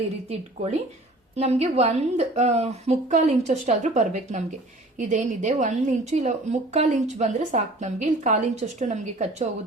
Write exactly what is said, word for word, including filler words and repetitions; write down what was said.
ಈ ರೀತಿ ಇಟ್ಕೊಳ್ಳಿ. ನಮಗೆ ಒಂದು ಮುಕ್ಕಾಲು ಇಂಚಷ್ಟಾದರೂ ಬರ್ಬೇಕು ನಮಗೆ. ಇದೇನಿದೆ ಒಂದು ಇಂಚು ಇಲ್ಲ ಮುಕ್ಕಾಲು ಇಂಚ್ ಬಂದರೆ ಸಾಕು ನಮಗೆ. ಇಲ್ಲಿ ಕಾಲು ಇಂಚಷ್ಟು ನಮಗೆ ಕಚ್ಚು ಹೋಗುತ್ತೆ.